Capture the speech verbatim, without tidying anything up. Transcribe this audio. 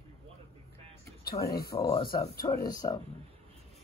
twenty-four or something, twenty something.